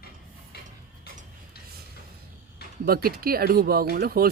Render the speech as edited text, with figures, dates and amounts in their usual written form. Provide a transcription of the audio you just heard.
బకెట్కి అడుగు భాగంలో హోల్స్.